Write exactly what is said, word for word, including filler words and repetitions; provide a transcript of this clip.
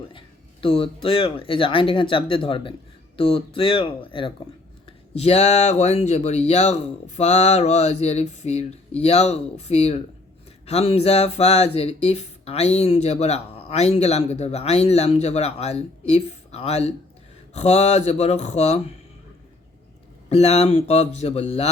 তু তি, এই যে আইনটা এখানে চাপ দিয়ে ধরবেন, তু তি এরকম। ইয়া গন জবর ইয়াগ, ফা র জের ফির, ইয়াগ ফির। হামজা ফা জের ইফ, আইন জবর আইন কে লামকে ধরবে, আইন লাম জবর আল, ইফ আল। খ জবর খ, লাম কফ জবর লা।